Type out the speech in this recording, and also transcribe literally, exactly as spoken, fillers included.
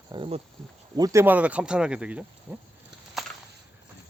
아니, 뭐 올 때마다 다 감탄하게 되죠. 예?